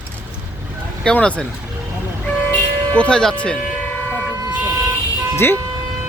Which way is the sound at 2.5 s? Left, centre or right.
Centre.